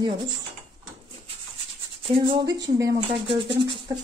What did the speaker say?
Diyoruz. Temiz olduğu için benim o da gözlerim çok da.